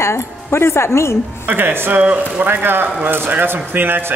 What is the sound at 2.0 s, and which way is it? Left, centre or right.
Speech, right.